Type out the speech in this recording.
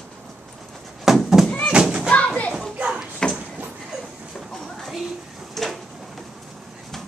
Hey, stop it! Oh gosh! Oh my.